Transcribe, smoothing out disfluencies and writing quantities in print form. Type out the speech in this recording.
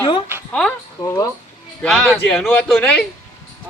હા. ઓહો. ત્યાં તો જેનો હતો નહીં.